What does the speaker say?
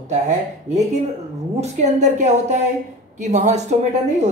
होता है। लेकिन रूट्स के अंदर क्या होता है कि वहां स्टोमेटा नहीं होता।